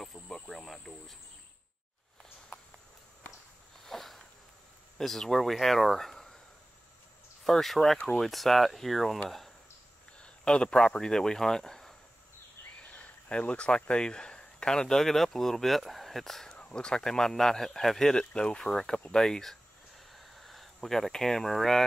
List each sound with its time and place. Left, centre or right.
0.0 s cricket: centre
3.8 s a sound: centre
4.9 s speech: centre
7.4 s speech: centre
10.1 s a sound: left
10.8 s speech: centre
12.9 s speech: left; by 16.5 s centre
16.5 s speech: centre
20.1 s a sound: centre